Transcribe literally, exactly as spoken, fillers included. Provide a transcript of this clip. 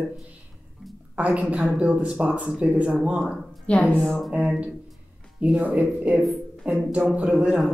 I can kind of build this box as big as I want. Yes. You know, and you know, if, if, and don't put a lid on.